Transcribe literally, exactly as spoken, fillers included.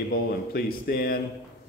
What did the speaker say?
And please stand.